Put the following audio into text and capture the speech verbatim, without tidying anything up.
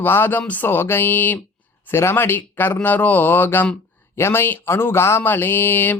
வாதம் சோகை சிரமடி கர்ணரோகம் எமை அணுகாமலே.